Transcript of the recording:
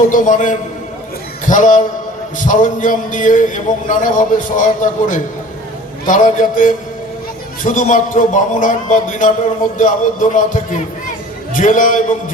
উন্নত মানের খেলার সরঞ্জাম দিয়ে এবং নানাভাবে সহায়তা করে তারা যাতে শুধুমাত্র বামনহাট বা দিনহাটার মধ্যে আবদ্ধ না থেকে জেলা এবং